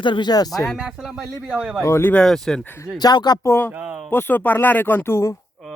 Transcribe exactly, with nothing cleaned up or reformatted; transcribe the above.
ভাই ভিসা আসছেন? আমি আসলাম ভাই লিবিয়া হয়ে ভাই। ও, লিবিয়া আসছেন। Ciao capo, posso parlare con tu?